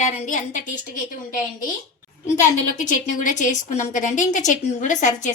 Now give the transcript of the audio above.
అంత టేస్ట్గా అయితే ఉంటాయండి. ఇంకా అందులోకి చట్నీ కూడా చేసుకున్నాం కదండి. ఇంకా చట్నీ కూడా సర్వ్.